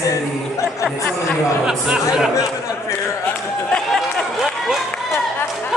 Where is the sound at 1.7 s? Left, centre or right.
Centre.